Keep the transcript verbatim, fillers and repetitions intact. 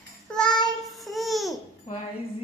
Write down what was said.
Y C. Y.